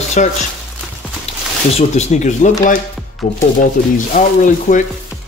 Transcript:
Touch. This is what the sneakers look like. We'll pull both of these out really quick.